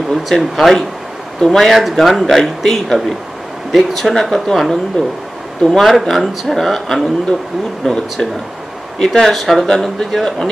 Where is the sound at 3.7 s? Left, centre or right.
Centre.